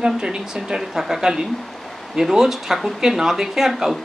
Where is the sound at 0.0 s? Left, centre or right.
Centre.